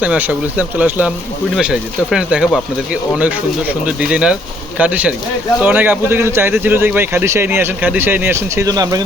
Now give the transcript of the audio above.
আমি আশরাফুল ইসলাম চলে আসলাম পূর্ণিমা শাড়িতে। তো ফ্রেন্ডস, দেখাবো আপনাদেরকে অনেক সুন্দর সুন্দর ডিজাইনার খাদি শাড়ি। তো অনেক আপুদের কিন্তু চাহিদা ছিল যে ভাই খাদি শাড়ি নিয়ে আসেন, খাদি শাড়ি নিয়ে আসেন, সেই জন্য আমরা।